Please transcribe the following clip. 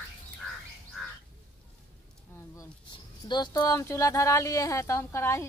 हाँ, बोल। दोस्तों हम चूल्हा धरा लिए हैं तो हम कढ़ाई।